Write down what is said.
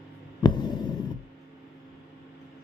(no speech)